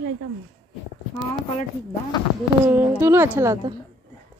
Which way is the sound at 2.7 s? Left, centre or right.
Centre.